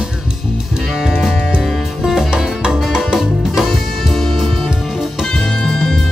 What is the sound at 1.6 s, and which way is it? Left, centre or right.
Music, centre.